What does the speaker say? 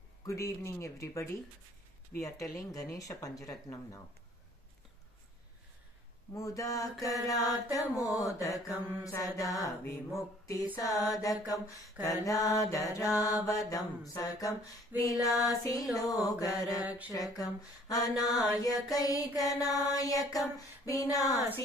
Good evening, everybody. We are telling Ganesha Pancharatnam now. Mudakarathamodakam sada vimukti sadakam kaladharavadamsakam vilasilokaraksakam anayakaikanayakamvinasi.